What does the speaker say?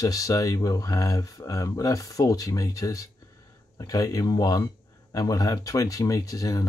Just say we'll have 40 meters, okay, in one, and we'll have 20 meters in